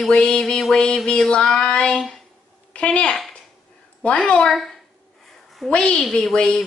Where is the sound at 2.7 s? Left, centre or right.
Left.